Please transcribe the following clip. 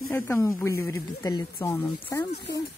Это мы были в реабилитационном центре.